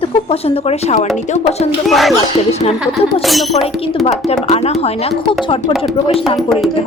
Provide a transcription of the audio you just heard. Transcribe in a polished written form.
খুব পছন্দ করে, শাওয়ার নিতেও পছন্দ করে, বাথটাবে স্নান করতেও পছন্দ করে, কিন্তু বাথটাব আনা হয় না, খুব ছটফট ছটফট করে স্নান করে দিতে হয়।